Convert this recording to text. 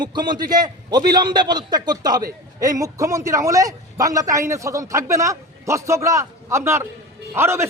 মুখ্যমন্ত্রীকে অবিলম্বে পদত্যাগ করতে হবে। এই মুখ্যমন্ত্রীর আমলে বাংলাতে আইনের শাসন থাকবে না। ধর্ষকরা আপনার আরও বেশি।